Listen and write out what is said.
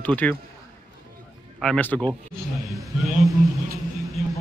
2-2. I missed a goal.